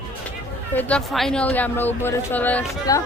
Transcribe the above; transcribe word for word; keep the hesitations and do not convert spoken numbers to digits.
এটা ফাইনালি আমরা উপরে চলে আসলাম।